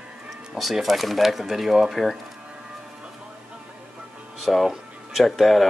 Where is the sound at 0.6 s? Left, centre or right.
Centre.